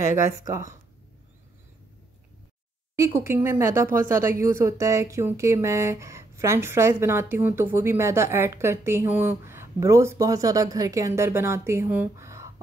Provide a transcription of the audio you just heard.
जाएगा इसका। कुकिंग में मैदा बहुत ज़्यादा यूज़ होता है क्योंकि मैं फ्रेंच फ्राइज़ बनाती हूँ तो वो भी मैदा ऐड करती हूँ, ब्रोस्ट बहुत ज़्यादा घर के अंदर बनाती हूँ।